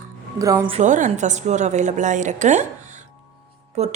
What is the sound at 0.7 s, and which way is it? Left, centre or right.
A woman's voice, right.